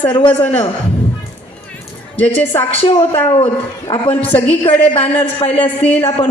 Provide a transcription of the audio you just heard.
सर्वजण ज्याचे साक्ष होत आहोत. आपण सगळीकडे बॅनर्स पाहिले असतील आपण.